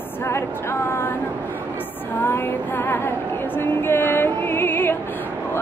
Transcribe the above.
Side of John, a side that isn't gay.